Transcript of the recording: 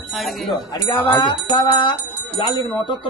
ఇదిగో, అడిగావా? అడిగావా? ఇవాళ నీకు 101.